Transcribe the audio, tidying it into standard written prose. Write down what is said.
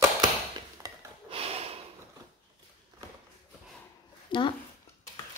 Đó.